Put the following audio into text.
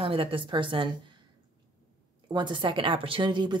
Tell me that this person wants a second opportunity with